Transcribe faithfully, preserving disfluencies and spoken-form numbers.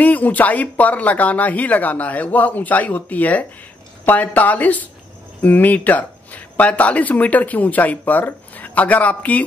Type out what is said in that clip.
ऊंचाई पर लगाना ही लगाना है। वह ऊंचाई होती है पैंतालीस मीटर। पैंतालीस मीटर की ऊंचाई पर अगर आपकी।